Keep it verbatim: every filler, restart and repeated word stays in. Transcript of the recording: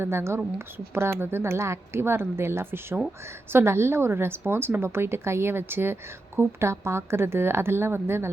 இருந்தாங்க. ரொம்ப சூப்பராக இருந்தது. நல்லா ஆக்டிவாக இருந்தது எல்லா ஃபிஷ்ஷும். ஸோ நல்ல ஒரு ரெஸ்பான்ஸ். நம்ம போயிட்டு கையை வச்சு கூப்பிட்டா பார்க்குறது அதெல்லாம் வந்து நல்லா.